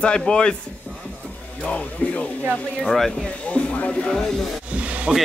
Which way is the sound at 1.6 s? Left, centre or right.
Left.